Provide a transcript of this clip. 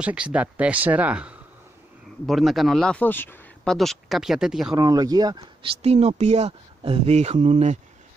1964, μπορεί να κάνω λάθος, πάντως κάποια τέτοια χρονολογία, στην οποία δείχνουν.